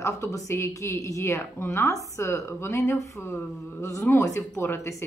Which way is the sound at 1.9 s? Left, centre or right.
Left.